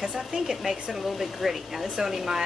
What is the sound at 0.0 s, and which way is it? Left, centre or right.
Speech, centre.